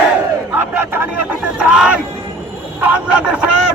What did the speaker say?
আমরা জানিয়ে দিতে চাই, বাংলাদেশের।